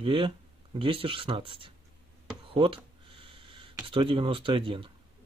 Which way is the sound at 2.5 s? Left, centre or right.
Right.